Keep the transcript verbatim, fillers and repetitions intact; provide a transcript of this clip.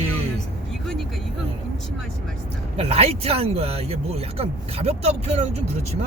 익으니까 익은 어. 김치 맛이 맛있다. 그러니까 라이트한 거야. 이게 뭐 약간 가볍다고 표현하기 좀 그렇지만.